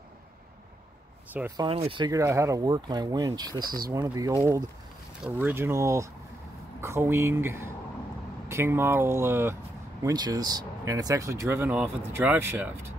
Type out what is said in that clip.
So I finally figured out how to work my winch. This is one of the old original Kowing King model winches, and it's actually driven off of the drive shaft.